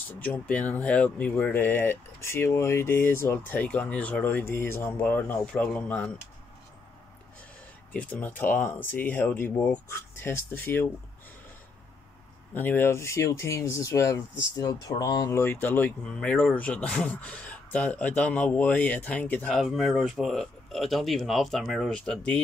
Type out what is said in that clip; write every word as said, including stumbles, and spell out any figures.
To jump in and help me with a few ideas. I'll take on your ideas on board, no problem, man. Give them a thought and see how they work, test a few. Anyway, I have a few things as well to still put on, like they like mirrors. I don't, that, I don't know why I think it have mirrors, but I don't even have the mirrors. That